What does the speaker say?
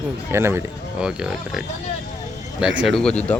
8. Okay, right. Back side కూడా చూద్దాం.